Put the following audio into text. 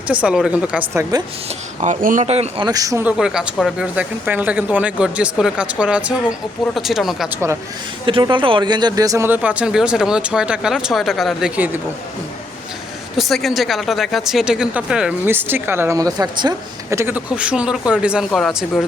সালোয়ারে কিন্তু কাজ থাকবে। আর ওড়নাটা অনেক সুন্দর করে কাজ করা ভিউয়ার্স। দেখেন প্যানেলটা কিন্তু অনেক গর্জিয়াস করে কাজ করা আছে এবং পুরোটা ছিটানো কাজ করা। তো টোটালটা অর্গেঞ্জার ড্রেসের মধ্যে পাচ্ছেন ভিউয়ার্স। এটার মধ্যে ছয়টা কালার, ছয়টা কালার দেখিয়ে দিব। তো সেকেন্ড যে কালারটা দেখাচ্ছে, এটা কিন্তু আপনার মিষ্টি কালারের মধ্যে থাকছে। এটা কিন্তু খুব সুন্দর করে ডিজাইন করা আছে ভিউয়ার্স।